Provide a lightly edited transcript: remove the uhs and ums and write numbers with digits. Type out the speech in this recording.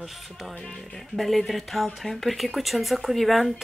Posso togliere. Belle idratate, perché qui c'è un sacco di vento.